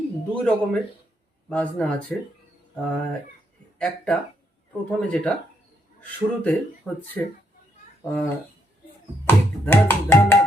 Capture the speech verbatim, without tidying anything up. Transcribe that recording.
দুই রকমের বাজনা আছে। একটা প্রথমে যেটা শুরুতে হচ্ছে ধান ধানা।